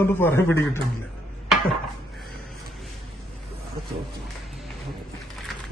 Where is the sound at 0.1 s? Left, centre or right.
Centre.